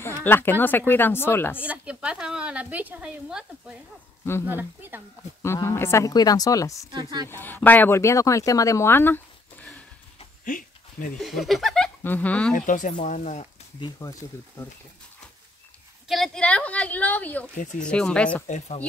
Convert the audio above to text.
Las que no se cuidan solas. Y las que pasan a las bichas ahí en moto, pues no las cuidan. Esas se cuidan solas. Sí, sí. Vaya, volviendo con el tema de Moana. Me disculpa. Entonces Moana dijo al suscriptor que le tiraron al globio. Que si sí, un beso. El favor.